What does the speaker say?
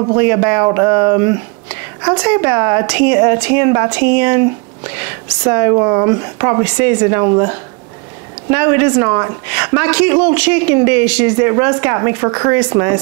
About, I'd say about a 10 by 10. So, probably says it on the, no, it is not. My cute little chicken dishes that Russ got me for Christmas.